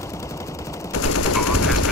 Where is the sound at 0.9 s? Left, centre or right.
Left.